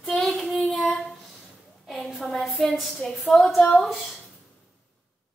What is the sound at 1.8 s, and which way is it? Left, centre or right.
A woman's voice, centre.